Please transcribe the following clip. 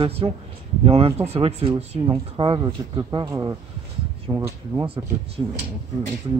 Et en même temps, c'est vrai que c'est aussi une entrave quelque part. Si on va plus loin, ça peut être, on peut.